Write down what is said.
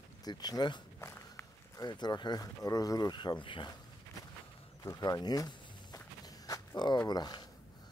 Tyczne. I trochę rozruszam się, kochani. Dobra.